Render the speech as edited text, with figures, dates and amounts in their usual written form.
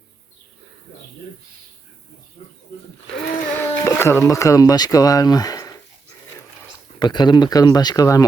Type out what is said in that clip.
Bakalım bakalım başka var mı? Bakalım bakalım başka var mı?